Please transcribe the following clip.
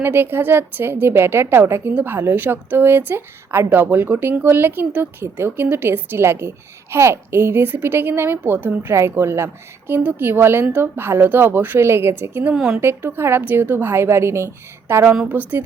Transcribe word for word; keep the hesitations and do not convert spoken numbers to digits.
দেখা যাচ্ছে যে ব্যাটারটা ওটা কিন্তু ভালোই শক্ত হয়েছে, আর ডবল কোটিং করলে কিন্তু খেতেও কিন্তু টেস্টি লাগে। হ্যাঁ, এই রেসিপিটা কিন্তু আমি প্রথম ট্রাই করলাম, কিন্তু কি বলেন তো, ভালো তো অবশ্যই লেগেছে, কিন্তু মনটা একটু খারাপ যেহেতু ভাই বাড়ি নেই, তার অনুপস্থিতি।